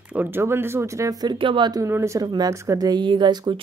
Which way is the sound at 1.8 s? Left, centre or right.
Right.